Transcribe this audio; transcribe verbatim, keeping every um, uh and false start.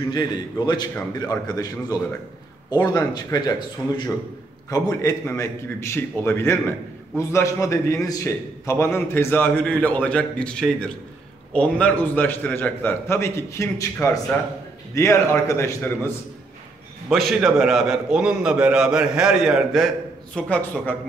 Düşünceyle yola çıkan bir arkadaşınız olarak oradan çıkacak sonucu kabul etmemek gibi bir şey olabilir mi? Uzlaşma dediğiniz şey tabanın tezahürüyle olacak bir şeydir. Onlar uzlaştıracaklar. Tabii ki kim çıkarsa diğer arkadaşlarımız başıyla beraber, onunla beraber her yerde sokak sokak.